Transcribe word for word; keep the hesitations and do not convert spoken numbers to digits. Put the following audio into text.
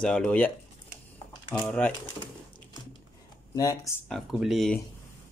Zalo ya. Alright. Next, aku beli.